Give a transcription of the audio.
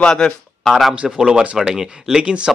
बाद में आराम से फॉलोवर्स बढ़ेंगे। लेकिन।